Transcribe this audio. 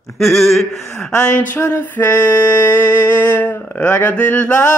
I ain't tryna feel like I did last.